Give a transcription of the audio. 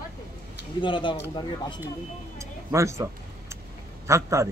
우리나라 닭하고 다르게 맛있는데. 맛있어. 닭다리.